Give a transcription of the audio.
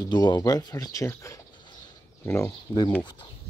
Do a welfare check, you know, they moved.